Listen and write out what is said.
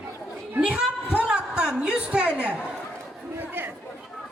Nihat Polat'tan 100 TL.